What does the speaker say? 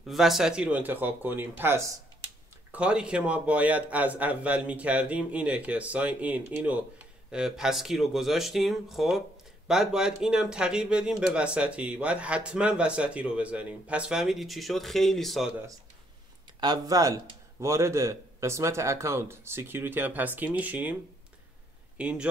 وسطی رو انتخاب کنیم. پس کاری که ما باید از اول می‌کردیم اینه که sign in، اینو passkey رو گذاشتیم. خب، بعد باید اینم تغییر بدیم به وسطی. باید حتما وسطی رو بزنیم. پس فهمیدید چی شد؟ خیلی ساده است. اول وارد قسمت account، security and passkey می‌شیم. اینجا.